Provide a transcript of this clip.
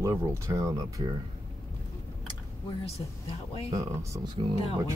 Liberal town up here. Where is it? That way? Uh-oh, something's going on with my